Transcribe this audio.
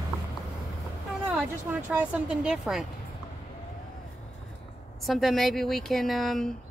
I don't know, I just want to try something different. Something maybe we can